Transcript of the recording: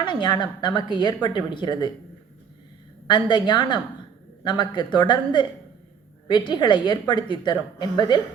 ஞானம் நமக்கு ஏற்பட்டு விடுகிறது. அந்த ஞானம் நமக்கு தொடர்ந்து வெற்றிகளை ஏற்படுத்தி தரும் என்பதில்.